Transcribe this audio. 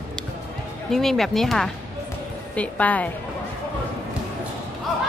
นิ่งๆแบบนี้ค่ะ เตะไป